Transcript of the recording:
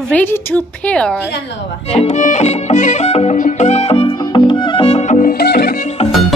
Ready to pair. কি গান লগাবা?